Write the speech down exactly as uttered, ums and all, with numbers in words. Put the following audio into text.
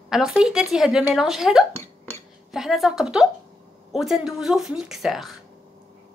Alors سيداتي، هاد le mélange هذا فحنا تنقبطو وتندوزوه في mixeur.